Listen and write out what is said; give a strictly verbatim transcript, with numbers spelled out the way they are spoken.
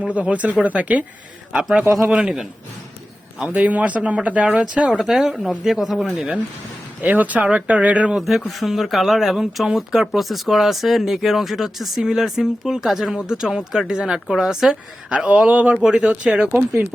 মূলত হোলসেল করে থাকি, আপনারা কথা বলে নেবেন। আমাদের এই হোয়াটসঅ্যাপ নাম্বারটা দেওয়া রয়েছে, ওটাতে নক দিয়ে কথা বলে নেবেন। এই হচ্ছে আরো একটা রেডের মধ্যে খুব সুন্দর কালার এবং চমৎকার প্রসেস করা আছে। নেকের অংশটা হচ্ছে সিমিলার সিম্পল কাজের মধ্যে চমৎকার ডিজাইন আর্ট করা আছে। আর অল ওভার বডিতে হচ্ছে এরকম প্রিন্ট।